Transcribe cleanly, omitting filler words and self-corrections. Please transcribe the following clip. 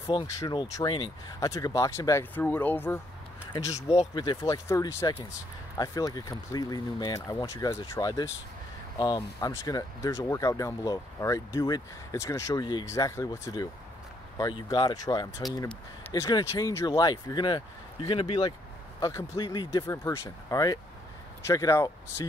Functional training. I took a boxing bag, threw it over, and just walked with it for like 30 seconds. I feel like a completely new man. I want you guys to try this. There's a workout down below. All right, do it. It's gonna show you exactly what to do. All right, you gotta try. I'm telling you, it's gonna change your life. You're gonna be like a completely different person. All right, check it out. See.